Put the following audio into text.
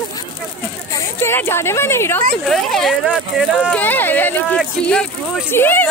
तेरा जाने मन हीरो तू गे है, तेरा गे है, यानी कि जी।